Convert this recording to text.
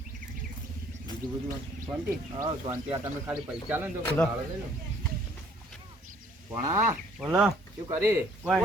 બીજું બધું આમ શાંતિ? હા, શાંતિ. આ તમે ખાલી પૈસા લો ને તો ભાડો લઈ લો. ભણા. બોલો. શું કરી? કોઈ.